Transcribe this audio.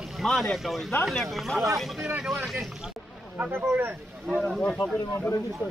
مال یې کوي، ځان له کوي، مال.